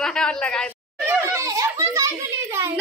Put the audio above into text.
और लगाए।